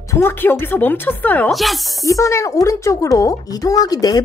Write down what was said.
정확히 여기서 멈췄어요. Yes! 이번엔 오른쪽으로 이동하기 네.